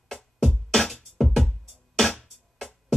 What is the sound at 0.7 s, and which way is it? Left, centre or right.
Music, centre.